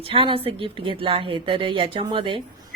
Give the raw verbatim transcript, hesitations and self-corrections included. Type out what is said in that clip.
छान असं गिफ्ट घेतलं आहे. तर याच्यामध्ये.